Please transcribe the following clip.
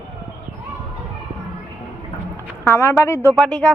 হামার বাড়ির দোপাটি গাছ।